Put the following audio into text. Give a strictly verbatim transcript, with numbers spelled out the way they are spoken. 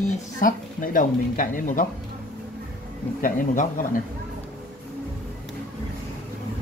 Sắt, lấy đồng mình cạy lên một góc, mình cạy lên một góc các bạn này.